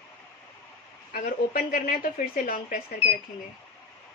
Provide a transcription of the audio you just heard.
अगर ओपन करना है तो फिर से लॉन्ग प्रेस करके रखेंगे।